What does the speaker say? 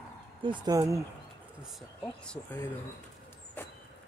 Bis dann. Das ist ja auch so einer.